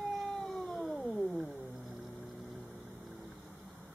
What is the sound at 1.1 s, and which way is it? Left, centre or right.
Music, centre.